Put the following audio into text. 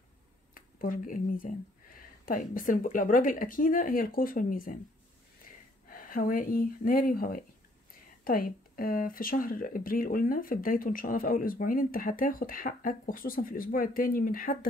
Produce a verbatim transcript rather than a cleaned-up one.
برج الميزان. طيب بس الأبراج الأكيدة هي القوس والميزان، هوائي ناري وهوائي. طيب في شهر ابريل قلنا في بدايته ان شاء الله في أول أسبوعين انت هتاخد حقك، وخصوصا في الأسبوع الثاني من حد.